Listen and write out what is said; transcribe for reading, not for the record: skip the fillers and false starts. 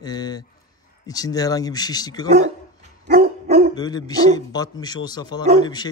İçinde herhangi bir şişlik yok ama böyle bir şey batmış olsa falan öyle bir şey.